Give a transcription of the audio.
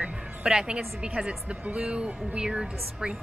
But I think it's because it's the blue weird sprinkle.